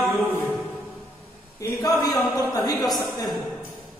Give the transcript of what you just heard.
योग में इनका भी अंतर तभी कर सकते हैं।